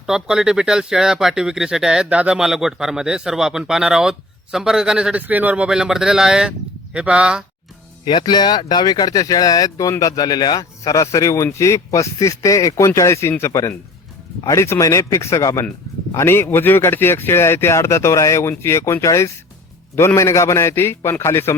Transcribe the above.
Top quality beetle शेळ्या पाटी विक्रीसाठी आहेत दादा मालक गोट फार्ममध्ये. सर्व आपण पाहणार आहोत. संपर्क करण्यासाठी स्क्रीनवर मोबाईल नंबर दिलेला आहे. हे पहा, यातल्या डावीकडच्या शेळ्या आहेत दोन दात झालेल्या, सरासरी उंची 35 ते 39 इंच पर्यंत, 2.5 महिने फिक्स गाभण. आणि उजवीकडची एक शेळी आहे, ते 8 दातावर आहे, उंची 39, 2 महिने गाभण आहे ती पण खाली.